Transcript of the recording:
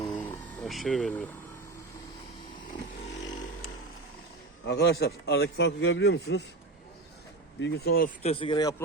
Aşırı belli. Arkadaşlar, aradaki farkı görebiliyor musunuz? Bir gün sonra su testi gene yapılır.